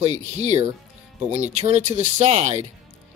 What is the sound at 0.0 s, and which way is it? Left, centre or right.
Speech, right.